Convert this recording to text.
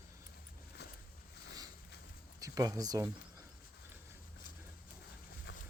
Типа газон.